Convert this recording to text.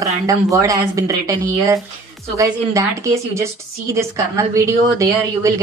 Random word has been written here. So guys, in that case you just see this kernel video, there you will